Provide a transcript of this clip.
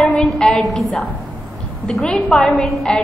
Pyramid at Giza. The Great Pyramid at